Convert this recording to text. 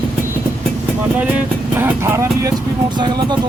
من لو جے 18 bhp motor cycle آ تاں۔